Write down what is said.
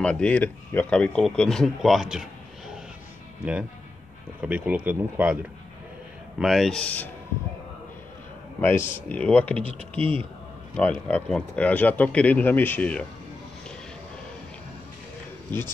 Madeira, eu acabei colocando um quadro, né? Eu acabei colocando um quadro. Mas eu acredito que, olha, a conta, eu já tô querendo já mexer já. Acredito.